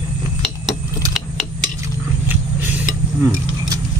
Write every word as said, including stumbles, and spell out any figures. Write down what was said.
Ừ.